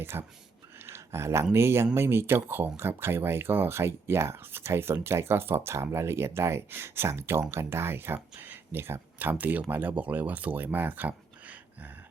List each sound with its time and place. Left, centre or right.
0.0 s speech: right
0.9 s a sound: right
1.5 s speech: right